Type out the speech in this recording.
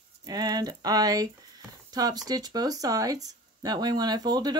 And I top stitch both sides. That way when I fold it